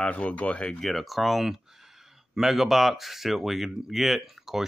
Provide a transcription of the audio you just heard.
Might as well go ahead and get a Chrome Megabox, see what we can get. Of course,